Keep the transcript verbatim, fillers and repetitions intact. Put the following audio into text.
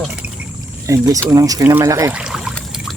Ayun guys, unang screen na malaki.